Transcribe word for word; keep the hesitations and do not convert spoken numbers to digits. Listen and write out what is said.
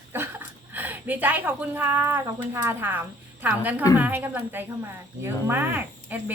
ก็ ดีใจขอบคุณค่ะขอบคุณค่ะถามถามกันเข้ามาให้กำลังใจเข้ามา เยอะมากแอดเบ